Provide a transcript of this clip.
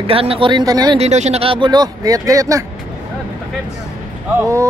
Gahan na 40 na yun, hindi daw siya nakahabol oh. Gayat-gayat na. Oh.